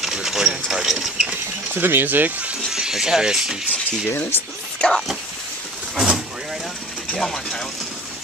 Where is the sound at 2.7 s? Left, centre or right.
Centre.